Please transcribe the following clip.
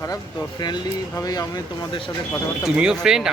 খারাপ, তো ফ্রেন্ডলি ভাবেই আমি তোমাদের সাথে কথাবার্তা তুমিও ফ্রেন্ড।